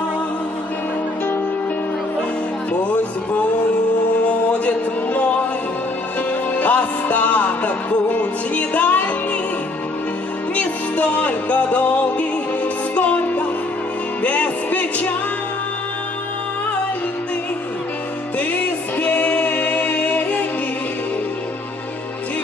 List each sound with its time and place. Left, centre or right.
2.7 s music: left
6.5 s music: left
10.5 s music: left
18.4 s music: left